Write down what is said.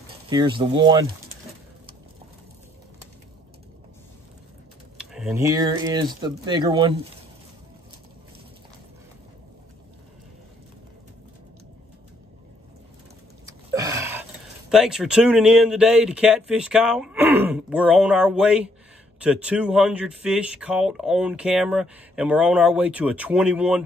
Here's the one. And here is the bigger one. Thanks for tuning in today to Catfish Kyle. We're on our way to 200 fish caught on camera, and we're on our way to a 21